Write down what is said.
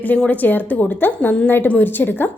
കൂടെ ചേർത്ത് കൊടുത്ത് നന്നായിട്ട് മൊരിച്ചെടുക്കാം.